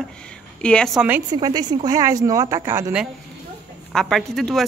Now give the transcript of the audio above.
E é somente R$ 55 no atacado, né? A partir de duas.